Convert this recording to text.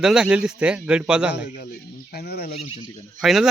झालेलं दिसतंय, गडपा झालाय. फायनल राहिला दोन तीन ठिकाणी. फायनल.